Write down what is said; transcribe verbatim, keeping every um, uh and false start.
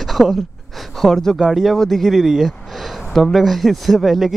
और और जो गाड़ी है वो दिख ही नहीं रही है। तो हमने कहा इससे पहले कि।